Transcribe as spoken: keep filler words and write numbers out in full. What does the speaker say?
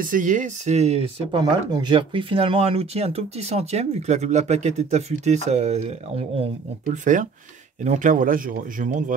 Essayé, c'est pas mal. Donc j'ai repris finalement un outil un tout petit centième, vu que la, la plaquette est affûtée, ça, on, on, on peut le faire. Et donc là, voilà, je, je monte vraiment.